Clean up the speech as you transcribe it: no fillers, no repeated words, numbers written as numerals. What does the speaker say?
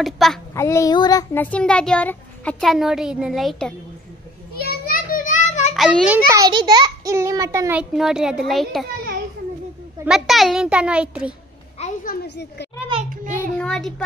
ನೋಡ್ರಿಪ್ಪ, ಅಲ್ಲಿ ಇವ್ರ ನಸೀಮ್ ದಾದಿ ಅವ್ರ ಹಚ್ಚಾರ ನೋಡ್ರಿ ಇದನ್ನ ಲೈಟ್. ಅಲ್ಲಿಂದ ಹಿಡಿದ ಇಲ್ಲಿ ಮಟನ್ ಐತ್ ನೋಡ್ರಿ ಅದು ಲೈಟ್. ಮತ್ತ ಅಲ್ಲಿಂತಾನು ಐತ್ರಿ. ಈಗ ನೋಡ್ರಿಪ್ಪ.